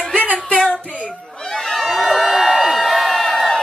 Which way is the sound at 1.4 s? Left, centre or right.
Centre.